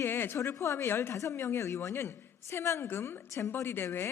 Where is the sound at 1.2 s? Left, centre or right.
Left.